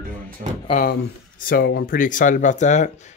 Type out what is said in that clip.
So I'm pretty excited about that.